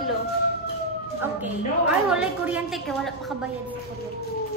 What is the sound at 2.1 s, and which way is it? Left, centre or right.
A woman's voice, centre.